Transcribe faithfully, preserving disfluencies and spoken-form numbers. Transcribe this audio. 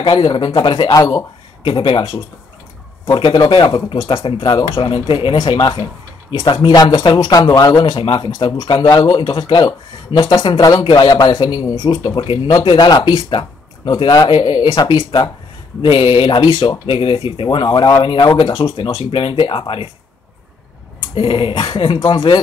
Cara y de repente aparece algo que te pega el susto. ¿Por qué te lo pega? Porque tú estás centrado solamente en esa imagen y estás mirando, estás buscando algo en esa imagen, estás buscando algo, entonces claro, no estás centrado en que vaya a aparecer ningún susto, porque no te da la pista, no te da eh, esa pista del aviso de que decirte, bueno, ahora va a venir algo que te asuste, no, simplemente aparece. Eh, entonces,